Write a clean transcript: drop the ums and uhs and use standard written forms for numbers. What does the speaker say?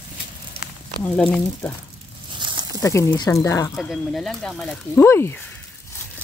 Ang lamenta. Kita kinisan da aku. Tagan mu na lang, gamalati. Uy!